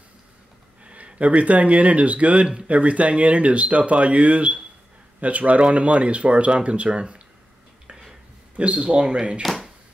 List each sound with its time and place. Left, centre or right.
0.8 s speech: right
8.5 s speech: right
9.4 s speech: centre